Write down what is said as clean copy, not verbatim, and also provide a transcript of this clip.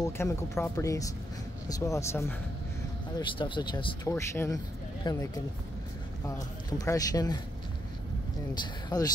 Chemical properties, as well as some other stuff such as torsion, apparently compression, and other.